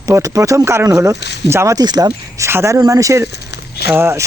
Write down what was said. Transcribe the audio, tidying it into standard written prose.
প্রথম কারণ হলো জামাত ইসলাম সাধারণ মানুষের।